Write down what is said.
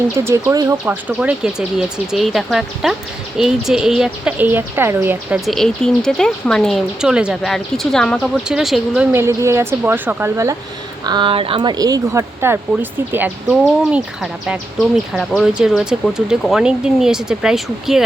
কিন্তু যে করেই হোক কষ্ট করে কেচে দিয়েছি। যে এই দেখো একটা, এই যে এই একটা, এই একটা আর ওই একটা, যে এই তিনটেতে মানে চলে যাবে। আর কিছু জামা কাপড় ছিল সেগুলোই মেলে দিয়ে গেছে বর সকালবেলা। আর আমার এই ঘরটার পরিস্থিতি একদমই খারাপ, একদমই খারাপ। ওর ওই যে রয়েছে কচুর ডেক, অনেক দিন নিয়ে এসেছে, প্রায় শুকিয়ে।